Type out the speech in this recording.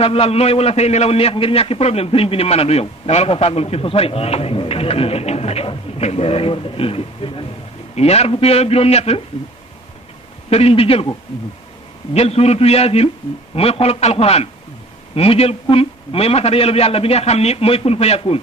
Lal nooy wala say nelaw neex ngir ñàkki problème, sëriñ bi ni mën a du yow, dama la ko fàggul ci fa sori. 28 sëriñ bi jël ko, jël suuratu Yaasin muy xolub alxuraan, mu jël kun muy matériel yàlla bi nga xam ni mooy kun fa yakun.